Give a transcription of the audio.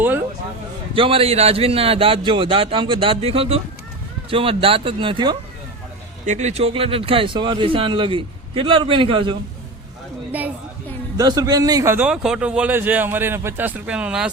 બોલ. જો અમારે એ રાજવીરના દાંત જો, દાંત આમ કોઈ દાંત દેખાતો? જો અમારે દાંત જ નથી હો, એકલી ચોકલેટ જ ખાય સવારથી સાંજ લગી. કેટલા રૂપિયાની ખાવ છો? 10 રૂપિયાની નહીં ખાધો, ખોટું બોલે છે. અમારે એને 50 રૂપિયાનો નાસ્તો.